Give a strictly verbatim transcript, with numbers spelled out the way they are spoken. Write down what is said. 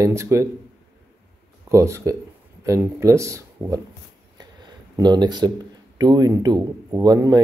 Sine square cos square and plus one. Now next step, two into one.